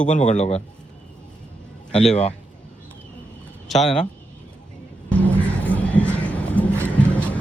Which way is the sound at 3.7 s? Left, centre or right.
Centre.